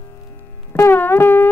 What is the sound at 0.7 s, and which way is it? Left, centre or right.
Music, left.